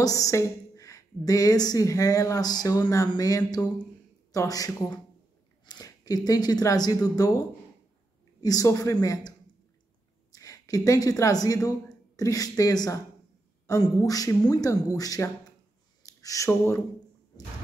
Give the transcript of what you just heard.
Você desse relacionamento tóxico que tem te trazido dor e sofrimento, que tem te trazido tristeza, angústia e muita angústia, choro.